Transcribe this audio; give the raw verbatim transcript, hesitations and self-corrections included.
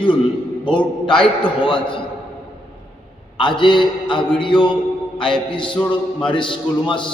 બહુ ટાઈટ હોવાથી આજે આ વિડીયો, આ એપિસોડ મારી સ્કૂલમાં.